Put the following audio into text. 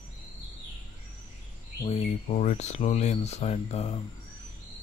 We pour it slowly inside the